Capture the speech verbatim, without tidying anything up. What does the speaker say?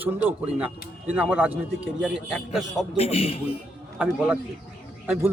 পছন্দও করি না। কিন্তু আমার রাজনৈতিক কেরিয়ারে একটা শব্দ আমি ভুল আমি বলার আমি ভুল।